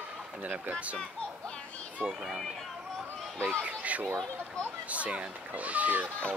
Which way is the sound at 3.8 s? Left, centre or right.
Right.